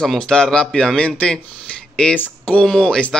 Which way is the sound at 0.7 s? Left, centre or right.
Centre.